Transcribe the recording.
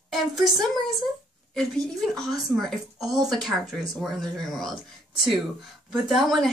And for some reason, it'd be even awesomer if all the characters were in the dream world, too. But that went